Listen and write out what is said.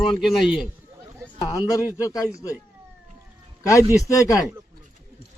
परवानगी नाही आहे. अंधार दिसतोय, काय दिसतंय, काय दिसतंय काय?